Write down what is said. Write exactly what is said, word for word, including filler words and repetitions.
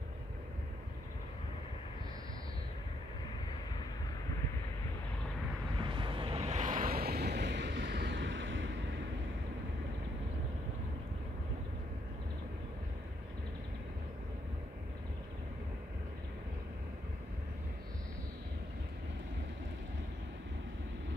(no speech)